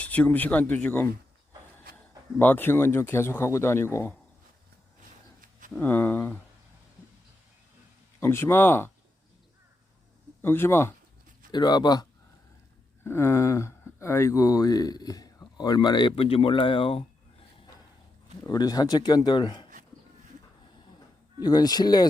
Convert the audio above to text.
지금 시간도 지금 마킹은 좀 계속하고 다니고, 영심아, 영심아, 이리 와봐. 아이고, 얼마나 예쁜지 몰라요. 우리 산책견들, 이건 실내.